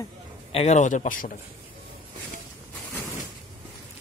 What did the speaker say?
11,500 টাকা।